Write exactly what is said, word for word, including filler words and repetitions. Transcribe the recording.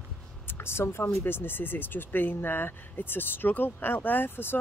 Some family businesses, it's just been there. It's a struggle out there for some.